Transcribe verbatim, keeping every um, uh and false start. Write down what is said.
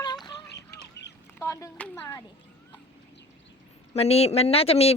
ตอนดึงขึ้นมาดิ มันนี่มันน่าจะมี